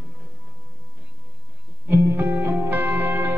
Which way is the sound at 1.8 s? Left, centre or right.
Right.